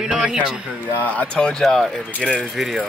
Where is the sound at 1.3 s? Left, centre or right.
Centre.